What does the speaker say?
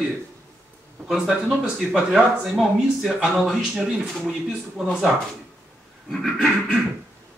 Константинопольський патріарх займав місце, аналогічне римському єпископу на Заході.